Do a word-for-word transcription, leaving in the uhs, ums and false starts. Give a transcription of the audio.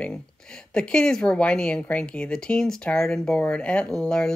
The kiddies were whiny and cranky, the teens tired and bored. Aunt